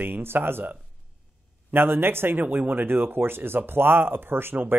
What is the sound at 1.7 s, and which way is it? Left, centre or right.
Speech, right.